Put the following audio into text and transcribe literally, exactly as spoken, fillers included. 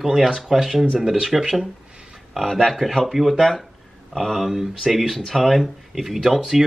Frequently asked questions in the description. Uh, that could help you with that, um, save you some time. If you don't see your